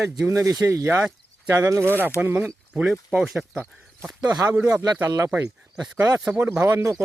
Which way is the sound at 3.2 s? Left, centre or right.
Centre.